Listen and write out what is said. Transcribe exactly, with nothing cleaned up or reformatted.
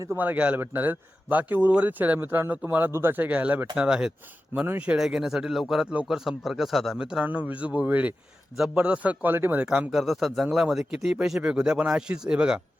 तुम्हाला घ्यायला भेटणार आहेत. बाकी उर्वरित शेळ्या मित्रांनो, तुम्हाला दुधाच्या घ्यायला भेटणार आहेत. म्हणून शेळ्या घेण्यासाठी लवकरात लवकर संपर्क साधा. मित्रांनो, विजूभाऊ वेळे जबरदस्त क्वालिटीमध्ये काम करत असतात. जंगलामध्ये कितीही पैसे फेकू द्या, पण अशीच हे बघा.